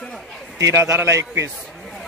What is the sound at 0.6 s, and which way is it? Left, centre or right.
Speech, right.